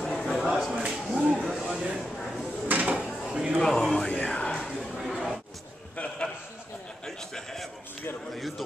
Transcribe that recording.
Oh, yeah. I used to have them.